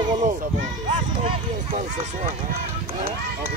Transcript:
Qui installe ce soir, hein.